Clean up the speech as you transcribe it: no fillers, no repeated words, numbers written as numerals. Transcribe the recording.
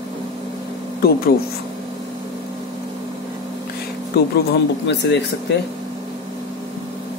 To proof हम book में से देख सकते हैं।